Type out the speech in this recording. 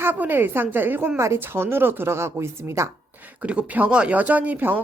4분의 1 상자 7마리 전후로 들어가고 있습니다. 그리고 병어, 여전히 병어.